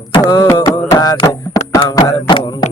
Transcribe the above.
তোরা রে আমার মন।